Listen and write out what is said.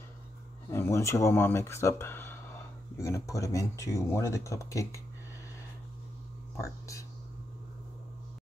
And once you have them all mixed up, you're going to put them into one of the cupcake parts.